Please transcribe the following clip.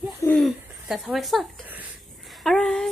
Yeah, that's how I slept. Alright.